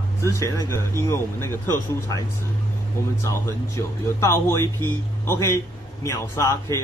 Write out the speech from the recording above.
之前那个，因为我们那个特殊材质，我们找很久，有到货一批，OK，秒杀 K。